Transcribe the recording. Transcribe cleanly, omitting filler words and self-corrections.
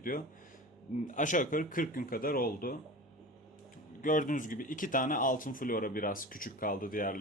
Gidiyor. Aşağı yukarı 40 gün kadar oldu. Gördüğünüz gibi iki tane altın flora biraz küçük kaldı diğerleri.